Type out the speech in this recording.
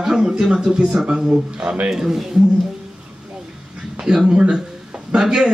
Motema topesa bango. Amen. Yango wana baguerre.